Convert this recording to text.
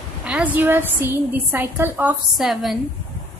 As you have seen, the cycle of 7.